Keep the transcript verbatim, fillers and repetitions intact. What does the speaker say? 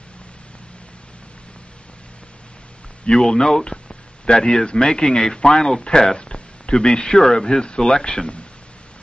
You will note that he is making a final test to be sure of his selection.